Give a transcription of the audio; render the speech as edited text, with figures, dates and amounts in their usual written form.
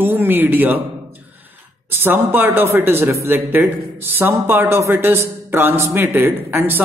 Two media, some part of it is reflected, some part of it is transmitted, and some